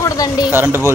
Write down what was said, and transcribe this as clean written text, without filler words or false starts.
Current.